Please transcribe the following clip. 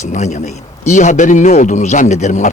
Yanayım. İyi haberin ne olduğunu zannederim.